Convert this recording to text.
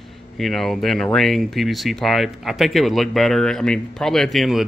You know, then a ring, PVC pipe. I think it would look better. I mean, probably at the end of the